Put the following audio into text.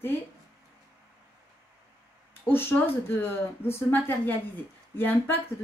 Aux choses de se matérialiser. Il y a un pacte de